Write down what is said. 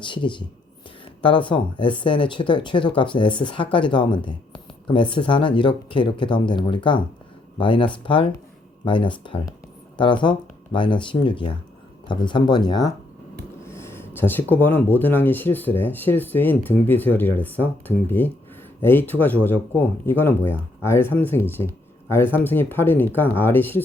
7이지. 따라서 SN의 최소값은 S4까지 더하면 돼. 그럼 S4는 이렇게 이렇게 더하면 되는 거니까 마이너스 8, 마이너스 8. 따라서 마이너스 16이야. 답은 3번이야. 자, 19번은 모든 항이 실수래. 실수인 등비수열이라 그랬어. 등비. A2가 주어졌고 이거는 뭐야? R3승이지. R3승이 8이니까 R이